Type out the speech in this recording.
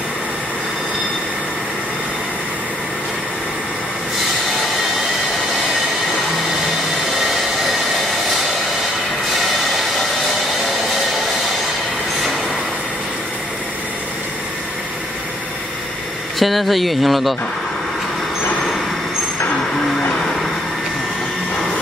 现在是运行了多少？